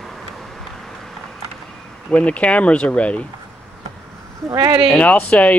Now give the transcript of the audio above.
When the cameras are ready. Ready. And I'll say